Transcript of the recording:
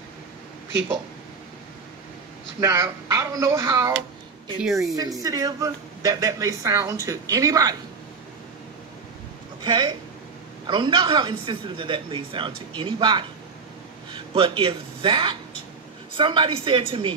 People. Now, I don't know how insensitive that may sound to anybody. Okay? I don't know how insensitive that may sound to anybody. But if that, somebody said to me,